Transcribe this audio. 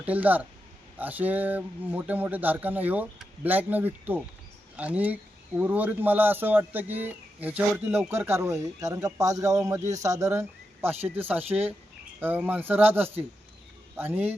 हॉटेलदार असे मोठे मोठे धारकांना ह्यो ब्लॅकनं विकतो. आणि उर्वरित मला असं वाटतं की ह्याच्यावरती लवकर कारवाई, कारण का 5 गावामध्ये साधारण 500 ते 600 माणसं राहत असतील आणि.